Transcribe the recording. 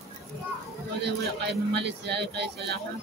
Wala kay mamalit siya kay sa laha.